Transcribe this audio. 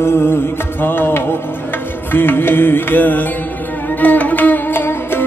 Kitob kuyga.